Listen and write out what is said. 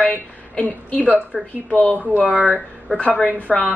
Write an ebook for people who are recovering from